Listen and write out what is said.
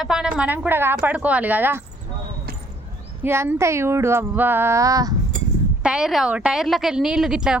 పానం మనం కూడా కాపాడుకోవాలి కదా. ఇదంతా చూడు అవ్వా, టైర్లకి వెళ్ళి నీళ్ళు గిట్లా.